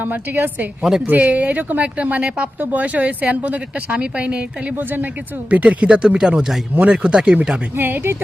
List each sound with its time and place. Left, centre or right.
0.0 s a woman's voice: right
0.8 s speech: centre
1.0 s speech: right
5.5 s speech: right
7.8 s a woman's voice: right